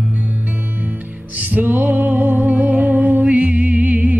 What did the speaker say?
Stoji.